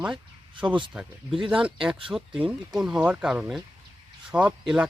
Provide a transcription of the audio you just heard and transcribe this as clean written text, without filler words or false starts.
সবুজ থাকে। ব্রি ধান 103 চিকন হওয়ার কারণে সব এলাকা।